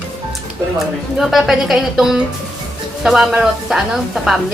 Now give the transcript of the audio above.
Hindi mo pala pwedeng kainin itong shawarma roti sa ano, sa public.